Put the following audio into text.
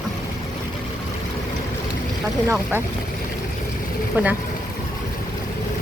ไปพี่น้องไป คุณนะ